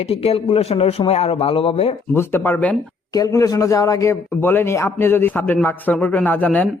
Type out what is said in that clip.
এটি ক্যালকুলেশনের সময় আরো ভালোভাবে বুঝতে পারবেন। ক্যালকুলেশনে যাওয়ার আগে বলেনি, আপনি যদি সাবনেট মাস্ক সম্পর্কে না জানেন,